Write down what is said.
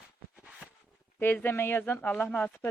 Teyzeme yazın. Allah nasip.